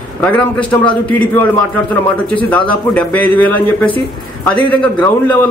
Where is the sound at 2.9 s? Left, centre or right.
Centre.